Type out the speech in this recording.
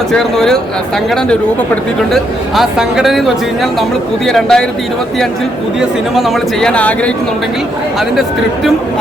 ചേർന്ന് ഒരു സംഘടന രൂപപ്പെടുത്തിയിട്ടുണ്ട്. ആ സംഘടന എന്ന് വെച്ച് കഴിഞ്ഞാൽ നമ്മൾ പുതിയ 2025-ൽ പുതിയ സിനിമ നമ്മൾ ചെയ്യാൻ ആഗ്രഹിക്കുന്നുണ്ടെങ്കിൽ അതിന്റെ സ്ക്രിപ്റ്റും.